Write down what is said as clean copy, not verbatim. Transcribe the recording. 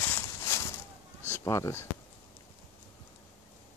Spotted.